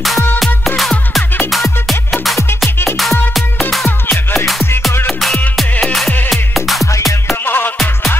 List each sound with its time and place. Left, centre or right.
0.7 s music: centre
3.8 s music: left
6.3 s music: centre
6.9 s music: left
7.4 s music: left